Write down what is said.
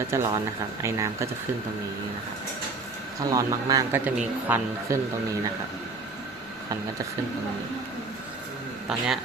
ก็จะร้อนนะครับ ไอ้น้ำก็จะขึ้นตรงนี้นะครับ ถ้าร้อนมากๆก็จะมีควันขึ้นตรงนี้นะครับ ควันก็จะขึ้นตรงนี้ ตอนนี้